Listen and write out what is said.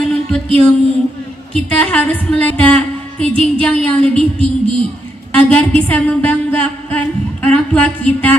Menuntut ilmu, kita harus melangkah ke jenjang yang lebih tinggi agar bisa membanggakan orang tua kita.